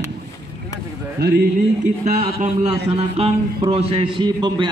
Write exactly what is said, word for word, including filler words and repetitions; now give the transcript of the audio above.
Hari ini kita akan melaksanakan prosesi pembebasan.